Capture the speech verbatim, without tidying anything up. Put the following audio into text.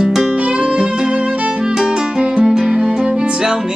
Tell me.